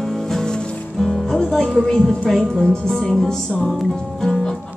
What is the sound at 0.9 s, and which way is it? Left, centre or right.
Music, centre.